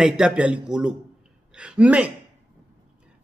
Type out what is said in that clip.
Étape ya likolo. Mais.